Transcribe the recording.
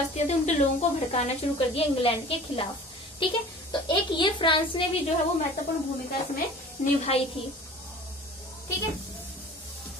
बस्तियां थी उनके लोगों को भड़काना शुरू कर दिया इंग्लैंड के खिलाफ। ठीक है, तो एक ये फ्रांस ने भी जो है वो महत्वपूर्ण भूमिका इसमें निभाई थी। ठीक है।